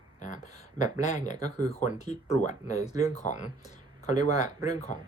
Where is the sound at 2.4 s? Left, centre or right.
Left.